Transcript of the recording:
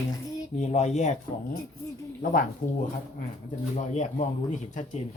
มีรอยแยกของ ระหว่างภูอะครับมันจะมีรอยแยกมองดูนี่เห็นชัดเจน